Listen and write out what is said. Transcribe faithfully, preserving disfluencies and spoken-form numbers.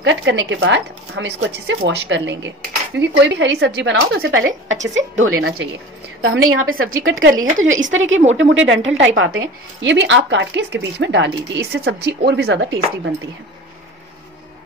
Cut करने के बाद हम इसको अच्छे से वॉश कर लेंगे, क्योंकि कोई भी हरी सब्जी बनाओ तो उसे पहले अच्छे से धो लेना चाहिए। तो हमने यहाँ पे सब्जी कट कर ली है। तो जो इस तरह के मोटे मोटे डंठल टाइप आते हैं ये भी आप काट के इसके बीच में डाल लीजिए, इससे सब्जी और भी ज्यादा टेस्टी बनती है।